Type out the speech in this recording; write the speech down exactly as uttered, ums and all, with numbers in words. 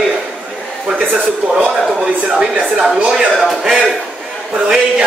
Porque esa es su corona, como dice la Biblia, esa es la gloria de la mujer. Pero ella